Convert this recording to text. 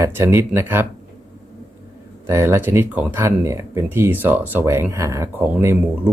8 ชนิดนะครับ แต่ละชนิดของท่านเนี่ยเป็นที่เสาะแสวงหาของในหมู่